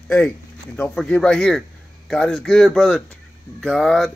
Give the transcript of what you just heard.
Hey, and don't forget right here, God is good, brother. God